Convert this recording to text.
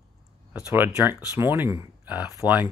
That's what I drank this morning, flying